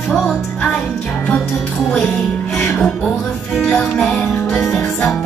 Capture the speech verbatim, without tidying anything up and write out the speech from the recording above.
Faute à une capote trouée ou au refus de leur mère de faire sa.